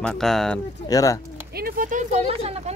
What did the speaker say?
Makan. Ya, Ra. Ini fotonya kok Mas anak-anak.